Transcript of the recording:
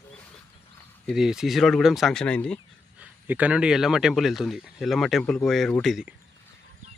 ఇది CC road కూడా sanction అయింది. ఇక్కడ నుండి ఎల్లమ్మ టెంపుల్ వెళ్తుంది. ఎల్లమ్మ టెంపుల్కి పోయే రూట్ ఇది.